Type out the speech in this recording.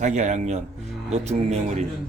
자기야 양면, 노트북 메모리.